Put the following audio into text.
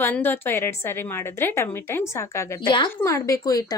ಒಂದು ಅಥವಾ ಎರಡು ಸಾರಿ ಮಾಡಿದ್ರೆ ಟಮ್ಮಿ ಟೈಮ್ ಸಾಕಾಗುತ್ತೆ. ಯಾಕೆ ಮಾಡಬೇಕು ಈ?